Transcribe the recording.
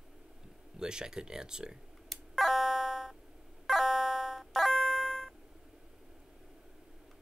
Wish I could answer.